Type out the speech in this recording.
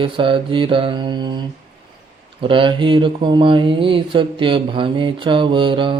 साजिरा. राही रखुमाई सत्यभामेच्या वरा.